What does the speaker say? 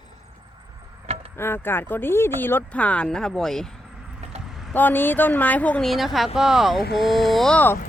อากาศก็ดีดีรถผ่านนะคะบ่อย ตอนนี้ต้นไม้พวกนี้นะคะ ก็โอ้โห